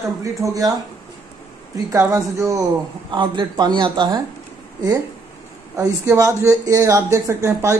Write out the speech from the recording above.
Complete हो गया। Pre carbon से जो आउटलेट पानी आता है ये, और इसके बाद जो ये आप देख सकते हैं पाइप।